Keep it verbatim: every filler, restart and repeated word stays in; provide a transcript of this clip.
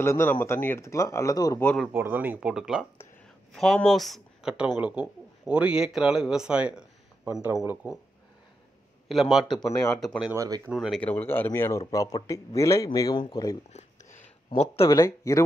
அதுலேருந்து நம்ம தண்ணி எடுத்துக்கலாம், அல்லது ஒரு போர்வெல் போடுறதால நீங்கள் போட்டுக்கலாம். ஃபார்ம் ஹவுஸ் கட்டுறவங்களுக்கும், ஒரு ஏக்கரால் விவசாயம் பண்ணுறவங்களுக்கும், இல்லை மாட்டு பண்ணை ஆட்டு பண்ணை இந்த மாதிரி வைக்கணும்னு நினைக்கிறவங்களுக்கு அருமையான ஒரு ப்ராப்பர்ட்டி. விலை மிகவும் குறைவு. மொத்த விலை இரு.